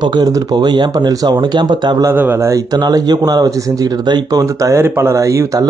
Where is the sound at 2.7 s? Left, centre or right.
Right.